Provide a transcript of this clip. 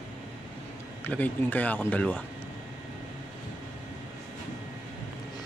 Lagay din kaya akong dalawa.